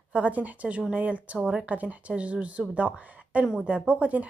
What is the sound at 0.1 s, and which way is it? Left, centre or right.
Speech, right.